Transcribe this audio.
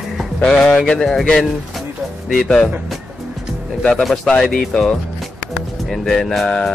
So, again, dito. Nagtatabas tayo dito. And then,